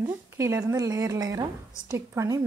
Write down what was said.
கீழேருந்து லேயர் லேயராக ஸ்டிக் பண்ணி.